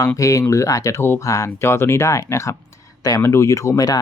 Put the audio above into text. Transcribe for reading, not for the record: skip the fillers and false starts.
ฟังเพลงหรืออาจจะโทรผ่านจอตัวนี้ได้นะครับ แต่มันดู YouTube ไม่ได้